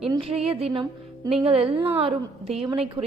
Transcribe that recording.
இன்றைய தினம் நீங்கள் எல்லாரும் தேவனை குறி.